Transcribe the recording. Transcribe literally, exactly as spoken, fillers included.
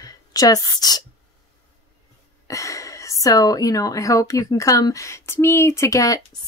Just so, you know, I hope you can come to me to get